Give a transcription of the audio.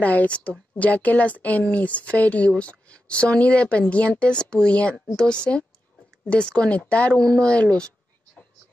Esto, ya que los hemisferios son independientes pudiéndose desconectar uno de los.